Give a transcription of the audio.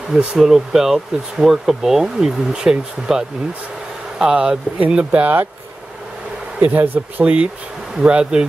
This little belt that's workable. You can change the buttons. In the back, it has a pleat rather